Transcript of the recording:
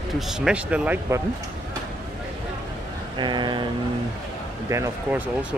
To smash the like button, and then of course also